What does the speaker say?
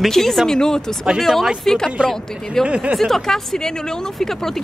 15 minutos, o Leon não fica pronto, entendeu? Se tocar a sirene, o Leon não fica pronto em